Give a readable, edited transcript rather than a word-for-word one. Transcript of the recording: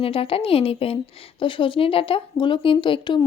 ডাঁটা নিয়ে নেবেন। তো সজনে ডাঁটাগুলো কিন্তু একটু